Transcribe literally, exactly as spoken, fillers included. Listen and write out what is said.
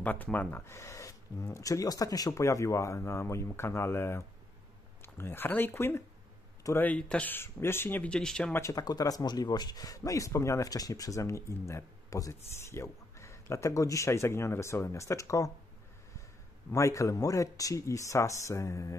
Batmana. Czyli ostatnio się pojawiła na moim kanale Harley Quinn, której też, jeśli nie widzieliście, macie taką teraz możliwość. No i wspomniane wcześniej przeze mnie inne pozycje. Dlatego dzisiaj Zaginione Wesołe Miasteczko, Michael Moreci i Sas.